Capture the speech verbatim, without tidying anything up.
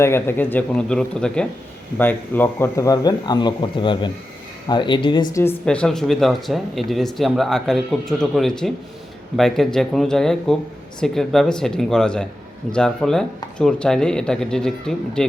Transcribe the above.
জায়গা থেকে, যে কোনো দূরত্ব থেকে বাইক লক করতে পারবেন, আনলক করতে পারবেন। আর এই ডিভাইসটির স্পেশাল সুবিধা হচ্ছে, এই ডিভাইসটি আমরা আকারে খুব ছোট করেছি, বাইকের যে কোনো জায়গায় খুব সিক্রেটভাবে সেটিং করা যায়, যার ফলে চোর চাইলেই এটাকে ডিটেকটিভ।